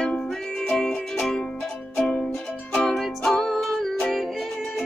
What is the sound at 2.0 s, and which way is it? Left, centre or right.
Music, centre.